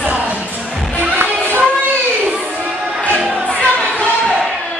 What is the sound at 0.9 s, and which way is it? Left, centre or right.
Music, right.